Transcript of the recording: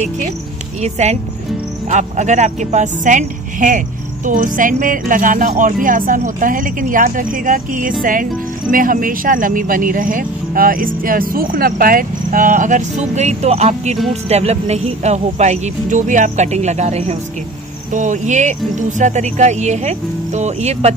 देखिए ये सैंड, आप अगर आपके पास सैंड है तो सैंड में लगाना और भी आसान होता है, लेकिन याद रखिएगा कि ये सैंड में हमेशा नमी बनी रहे, इस सूख ना पाए। अगर सूख गई तो आपकी रूट्स डेवलप नहीं हो पाएगी जो भी आप कटिंग लगा रहे हैं उसके। तो ये दूसरा तरीका ये है। तो ये।